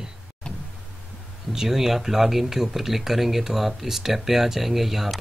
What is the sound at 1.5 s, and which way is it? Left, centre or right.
Speech, centre.